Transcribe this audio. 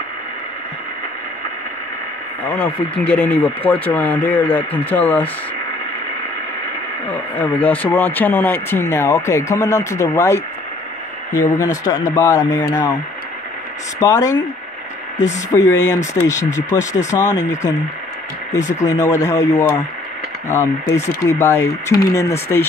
I don't know if we can get any reports around here that can tell us. Oh, there we go. So we're on channel 19 now. Okay, coming down to the right here. We're going to start in the bottom here now. Spotting. This is for your AM stations. You push this on and you can basically know where the hell you are. Basically by tuning in the station.